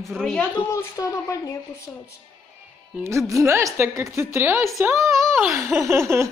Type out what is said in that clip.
А я думал, что она больнее кусается. Знаешь, так как ты трясся.